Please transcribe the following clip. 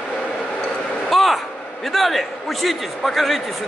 О! Видали? Учитесь, покажите сюда.